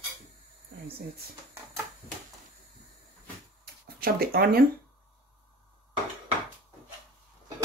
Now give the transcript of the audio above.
Where is it? Chop the onion.